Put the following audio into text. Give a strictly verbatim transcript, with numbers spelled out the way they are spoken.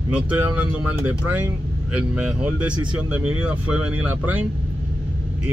No estoy hablando mal de Prime. El mejor decisión de mi vida fue venir a Prime.